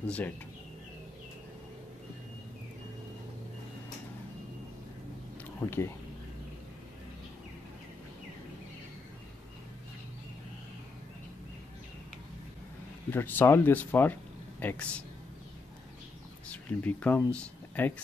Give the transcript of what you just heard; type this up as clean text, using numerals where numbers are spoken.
Z. Okay. Let's solve this for x. This will becomes x.